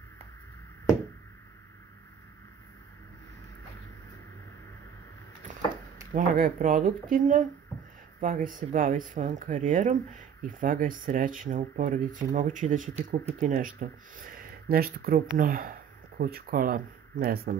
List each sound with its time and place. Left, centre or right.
6.1 s speech: right